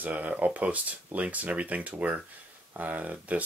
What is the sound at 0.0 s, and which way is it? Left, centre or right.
Speech, right.